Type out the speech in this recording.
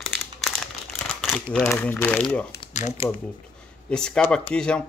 Se quiser revender aí, ó, bom produto. Esse cabo aqui já é um